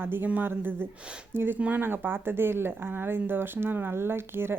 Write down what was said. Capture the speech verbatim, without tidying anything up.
அதிகமாக இருந்தது. இதுக்கு முன்னே நாங்கள் பார்த்ததே இல்லை. அதனால் இந்த வருஷம் தான் நல்லா கீரை.